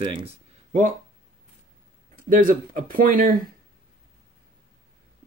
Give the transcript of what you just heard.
Things. Well, there's a pointer.